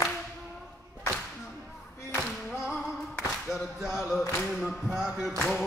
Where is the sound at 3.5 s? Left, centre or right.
Centre.